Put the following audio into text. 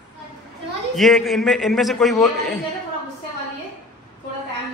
ये एक इनमें से कोई वो थोड़ा गुस्से वाली है, थोड़ा टाइम।